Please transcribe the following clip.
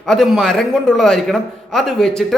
അത് മരം കൊണ്ടുള്ളതായിരിക്കണം. അത് വെച്ചിട്ട്.